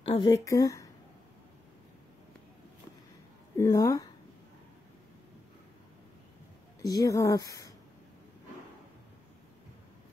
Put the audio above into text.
Avec la girafe.